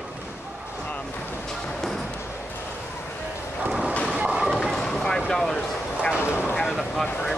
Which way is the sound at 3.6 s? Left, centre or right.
Centre.